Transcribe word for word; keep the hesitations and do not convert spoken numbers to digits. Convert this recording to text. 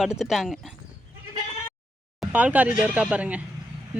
படுத்துட்டாங்க. பால்காரி தோர்க்கா பாருங்க.